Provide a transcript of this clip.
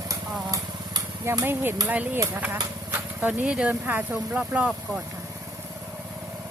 อ๋อ ยังไม่เห็นรายละเอียดนะคะ ตอนนี้เดินพาชมรอบๆก่อนค่ะ